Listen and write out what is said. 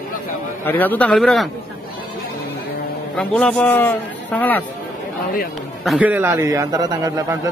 Hari Sabtu tanggal berapa, Kang? 20 apa 19? Lali aku. Tanggal lali, antara tanggal 18.